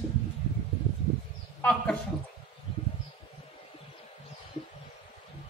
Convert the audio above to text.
आकर्षण बल।